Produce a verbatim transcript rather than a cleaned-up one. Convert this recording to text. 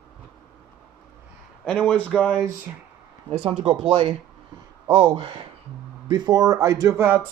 Anyways, guys, it's time to go play. Oh, before I do that,